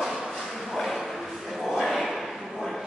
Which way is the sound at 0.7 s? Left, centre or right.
Centre.